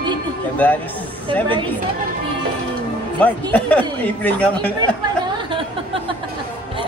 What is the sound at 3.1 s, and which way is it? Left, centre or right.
Speech, centre.